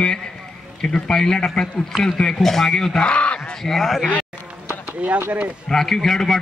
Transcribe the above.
चेंडू पहिल्या टप्प्यात उचलतोय, खूप मागे होता. राखीव खेळाडू.